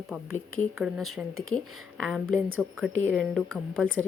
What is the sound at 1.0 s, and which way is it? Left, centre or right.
Speech, right.